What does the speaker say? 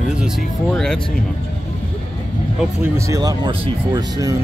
It is a C4 at SEMA. Hopefully we see a lot more C4 soon.